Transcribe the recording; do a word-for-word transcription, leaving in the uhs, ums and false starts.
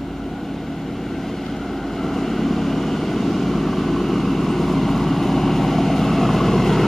(no speech)